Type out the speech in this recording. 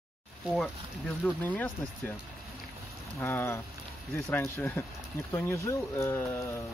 По безлюдной местности. Здесь раньше никто не жил.